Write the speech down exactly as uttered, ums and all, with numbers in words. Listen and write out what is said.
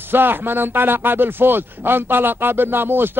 الساح من انطلق بالفوز، انطلق بالناموس.